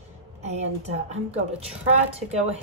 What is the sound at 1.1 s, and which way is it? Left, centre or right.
A woman's voice, centre.